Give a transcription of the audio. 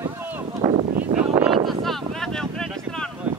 Evo Maca sam, gledaj, okreni stranu.